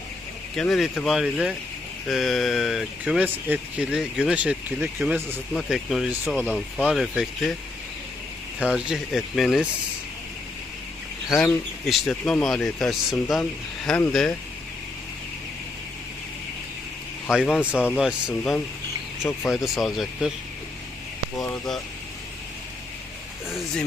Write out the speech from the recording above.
Genel itibariyle kümes etkili, güneş etkili kümes ısıtma teknolojisi olan far efekti tercih etmeniz hem işletme maliyeti açısından hem de hayvan sağlığı açısından çok fayda sağlayacaktır. Bu arada.